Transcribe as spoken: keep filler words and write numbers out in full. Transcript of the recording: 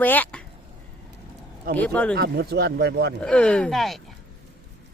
แวะ เอา เก็บบ่เลย เอาหมดส่วนไว้บ่อน เออ ได้